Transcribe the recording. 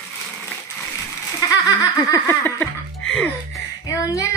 Emangnya.